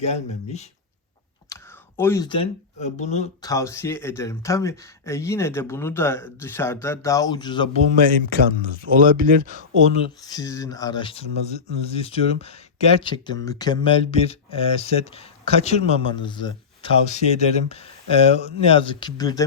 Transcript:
Gelmemiş. O yüzden bunu tavsiye ederim. Tabii yine de bunu da dışarıda daha ucuza bulma imkanınız olabilir. Onu sizin araştırmanızı istiyorum. Gerçekten mükemmel bir set. Kaçırmamanızı tavsiye ederim. Ne yazık ki bir de